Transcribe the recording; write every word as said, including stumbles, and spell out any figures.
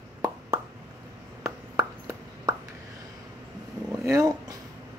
Well,